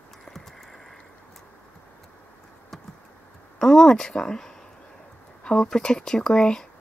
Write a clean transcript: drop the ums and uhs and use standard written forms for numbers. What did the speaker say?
Oh, I just got. I will protect you, Gray.